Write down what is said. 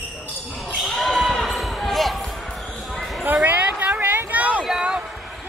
Yes. Go red, go red, go! Y'all.